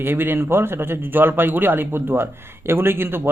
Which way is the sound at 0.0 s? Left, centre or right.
Right.